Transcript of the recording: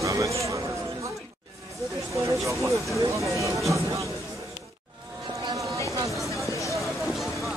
Zato što je već bio.